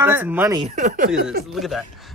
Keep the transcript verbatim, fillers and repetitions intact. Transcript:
That's money. Look at this. Look at that.